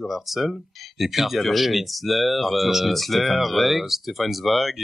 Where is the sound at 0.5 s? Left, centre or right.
Centre.